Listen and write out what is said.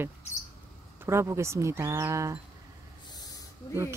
돌아보겠습니다. 이렇게.